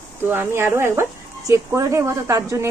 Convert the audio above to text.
তো আমি আরও একবার চেক করে নেবো, তো তার জন্য।